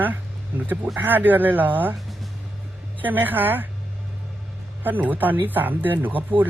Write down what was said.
หนูจะพูด5 เดือนเลยเหรอ ใช่ไหมคะ เพราะหนูตอนนี้3 เดือนหนูก็พูด